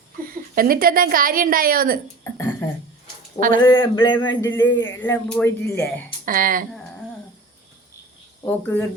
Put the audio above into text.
എന്നിട്ടെന്താ കാര്യം ഉണ്ടായോന്ന്? ഓള് എംപ്ലോയ്മെന്റിൽ എല്ലാം പോയിട്ടില്ലേ? ഏ. ഓക്ക്.